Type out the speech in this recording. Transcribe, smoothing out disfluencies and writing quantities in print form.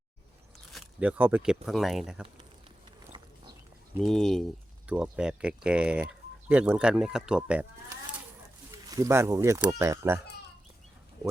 เดี๋ยวเข้าไปเก็บข้างในนะครับ นี่ถั่วแปบแก่ๆเรียกเหมือนกันไหมครับ ถั่วแปบ ที่บ้านผมเรียกถั่วแปบนะ